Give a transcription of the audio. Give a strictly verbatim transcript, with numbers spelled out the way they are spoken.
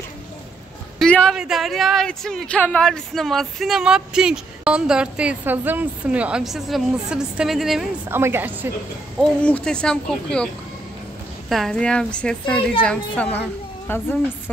Rüya ve Derya için mükemmel bir sinema. Sinema Pink. on dörtteyiz. Hazır mısın Rüya? Ay bir şey söyleyeceğim. Mısır istemediğine emin misin? Ama gerçi o muhteşem koku yok. Derya, bir şey söyleyeceğim sana. Hazır mısın?